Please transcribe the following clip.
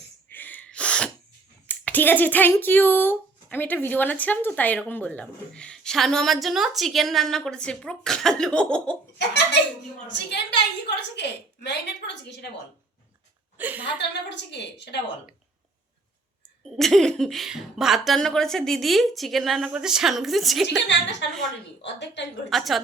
ঠিক আছে, thank you. আমি একটা ভিডিও বানাচ্ছিলাম তো, তাই এরকম বললাম। শানু আমার জন্য চিকেন রান্না করেছে, পুরো কালো। চিকেনটা ই করেছে কে, ম্যারিনেট করেছে কে সেটা বল, ভাত রান্না করেছে কে সেটা বল। ভাত রান্না করেছে দিদি, চিকেন রান্না করেছে শানু, কিন্তু চিকেন চিকেন রান্না শানু করেনি, অর্ধেকটা আমি করেছি। আচ্ছা।